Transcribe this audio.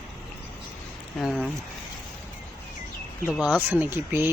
இந்த வாசனைக்கு பேய்.